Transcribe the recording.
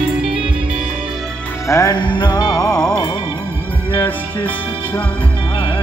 And now, yes, 'tis the time.